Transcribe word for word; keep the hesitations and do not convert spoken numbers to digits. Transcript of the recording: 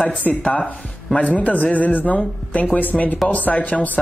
Site citar, mas muitas vezes eles não têm conhecimento de qual site é um site.